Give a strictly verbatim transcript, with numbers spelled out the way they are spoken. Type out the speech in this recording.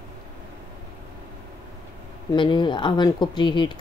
मैंने अवन को pre heat.